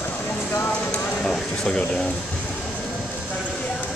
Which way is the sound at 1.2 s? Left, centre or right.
Centre.